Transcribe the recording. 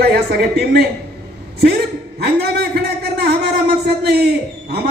या सगळ्या टीमने. सिर्फ हंगामा खड़ा करना हमारा मकसद नहीं.